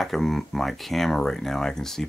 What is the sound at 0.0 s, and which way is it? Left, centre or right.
Speech, centre.